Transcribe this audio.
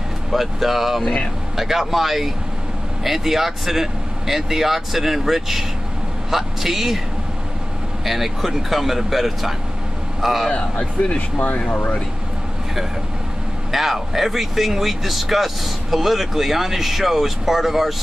But I got my antioxidant rich hot tea, and it couldn't come at a better time. Yeah, I finished mine already. Now, everything we discuss politically on this show is part of our